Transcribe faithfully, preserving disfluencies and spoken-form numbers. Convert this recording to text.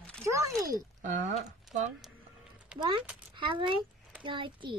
Three. Ah, one. One, have a.